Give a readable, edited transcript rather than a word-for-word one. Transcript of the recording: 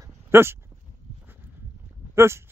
Yes. Yes.